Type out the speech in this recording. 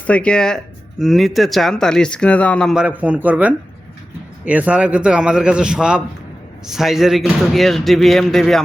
থেকে নিতে চান তাহলে স্ক্রিনে দেওয়া নাম্বারে ফোন করবেন। এছাড়াও কিন্তু আমাদের কাছে সব সাইজেরই কিন্তু এসডিবি, এমডিবি।